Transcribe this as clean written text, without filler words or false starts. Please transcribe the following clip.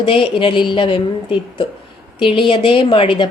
ಇರಲಿಲ್ಲವೆಂತಿತ್ತು. ತಿಳಿಯದೆ ಮಾಡಿದ.